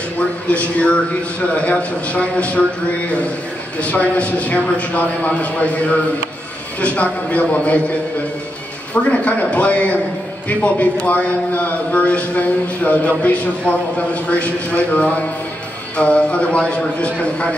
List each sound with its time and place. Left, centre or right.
0.5 s a man's voice: left
9.1 s a man's voice: left